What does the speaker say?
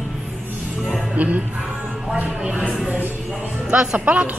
Là, ça pas la.